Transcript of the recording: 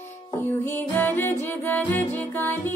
यूं ही गरज गरज काली।